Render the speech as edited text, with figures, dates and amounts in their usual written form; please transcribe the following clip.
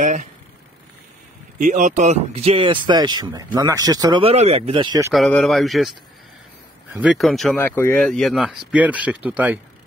I oto gdzie jesteśmy. No na ścieżce rowerowej, jak widać, ścieżka rowerowa już jest wykończona jako jedna z pierwszych tutaj.